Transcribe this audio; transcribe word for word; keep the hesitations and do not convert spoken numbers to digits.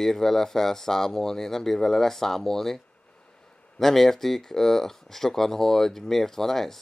Bír vele felszámolni, nem bír vele leszámolni. Nem értik sokan, hogy miért van ez.